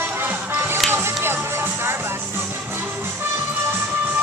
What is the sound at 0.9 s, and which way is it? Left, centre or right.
Music, right.